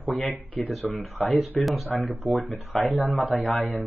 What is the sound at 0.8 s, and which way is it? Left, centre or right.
Speech, left.